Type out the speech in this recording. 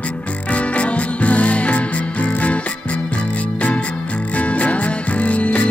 All the night.